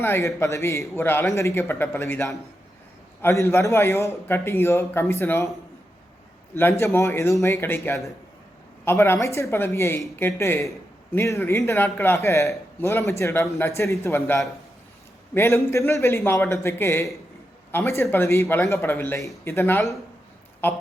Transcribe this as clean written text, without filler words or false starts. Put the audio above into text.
சபாநாயகர் பதவி ஒரு அலங்கரிக்கப்பட்ட பதவிதான். அதில் வருவாயோ கட்டிங்கோ கமிஷனோ லஞ்சமோ எதுவுமே கிடைக்காது. அவர் அமைச்சர் பதவியை கேட்டு நீண்ட நாட்களாக முதலமைச்சரிடம் நச்சரித்து வந்தார். மேலும் திருநெல்வேலி மாவட்டத்துக்கு அமைச்சர் பதவி வழங்கப்படவில்லை. இதனால்.